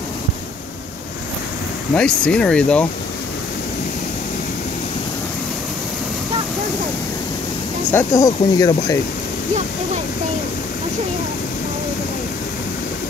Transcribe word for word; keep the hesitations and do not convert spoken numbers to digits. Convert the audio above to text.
Nice scenery though. Stop, there's a bite. Set the hook when you get a bite. Yep, it went bam. I'll show you how that was a bite.